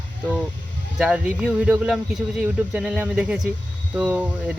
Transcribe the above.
তো যার রিভিউ ভিডিওগুলো আমি কিছু কিছু ইউটিউব চ্যানেলে আমি দেখেছি। তো।